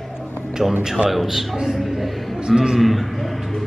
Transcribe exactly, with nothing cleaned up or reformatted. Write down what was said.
John Childs. Mmm.